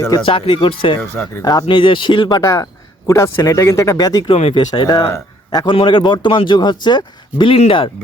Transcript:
কেউ চাকরি করছে। আর আপনি যে শিলপাটা কুটাচ্ছেন, এটা কিন্তু একটা ব্যতিক্রমী পেশা। এটা এখন মনে করেন বর্তমান যুগ হচ্ছে ব্লেন্ডার।